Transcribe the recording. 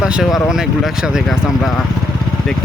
পাশেও আর অনেকগুলো একসাথে গাছ আমরা দেখতে।